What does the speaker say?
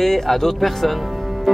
à d'autres personnes.